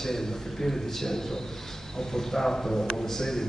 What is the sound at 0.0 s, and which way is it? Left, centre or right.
A man's voice, centre.